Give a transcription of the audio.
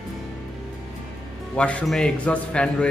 ওয়াশরুমে exhaust fan রয়েছে।